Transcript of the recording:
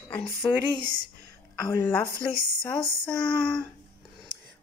And foodies, our lovely salsa.